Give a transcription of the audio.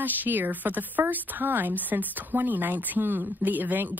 Last year for the first time since 2019. The event